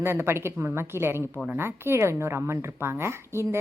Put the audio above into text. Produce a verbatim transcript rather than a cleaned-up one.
அந்த படிக்கட்டு மூலமாக கீழே இறங்கி போகணுன்னா கீழே இன்னொரு அம்மன் இருப்பாங்க. இந்த.